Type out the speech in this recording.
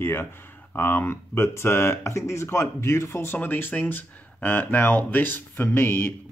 Here. But I think these are quite beautiful, some of these things. Now, this, for me,